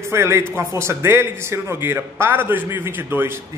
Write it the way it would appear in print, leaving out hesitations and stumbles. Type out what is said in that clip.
Foi eleito com a força dele e de Ciro Nogueira para 2022.